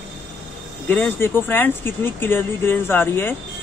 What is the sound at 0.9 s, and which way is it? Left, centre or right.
Speech, centre.